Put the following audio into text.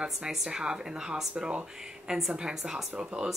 That's nice to have in the hospital, and sometimes the hospital pillows.